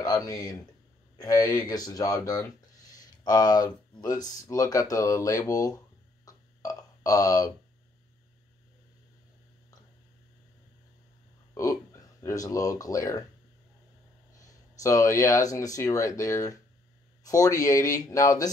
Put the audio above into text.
I mean, hey, it gets the job done. Let's look at the label. Oh, there's a little glare. So yeah, as you can see right there, 4080. Now this